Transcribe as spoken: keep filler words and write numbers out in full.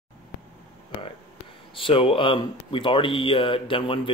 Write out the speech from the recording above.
All right. So um, we've already uh, done one video.